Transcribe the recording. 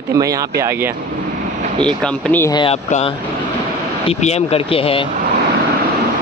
मैं यहाँ पे आ गया। ये कंपनी है आपका TPM करके है।